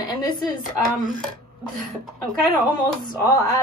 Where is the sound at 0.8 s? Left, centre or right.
Centre.